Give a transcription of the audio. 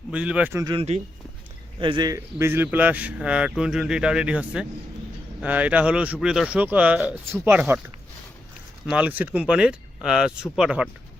বিজলি plus 2020, এই যে বিজলি plus 2020 এটা রেডি হচ্ছে। এটা হলো সুপ্রিয় দর্শক সুপার হট, মালিক সিড কোম্পানির সুপার হট।